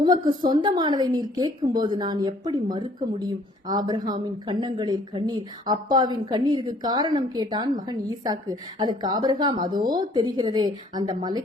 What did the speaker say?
உமக்கு சொந்தமானதை நீர் கேட்கும் போது நான் எப்படி மறுக்க முடியும்? ஆபிரகாமின் கன்னங்களில் கண்ணீர். அப்பாவின் கண்ணீருக்கு காரணம் கேட்டான் மகன் ஈசாக்கு. அதற்கு ஆபிரகாம், அதோ தெரிகிறதே அந்த மலை.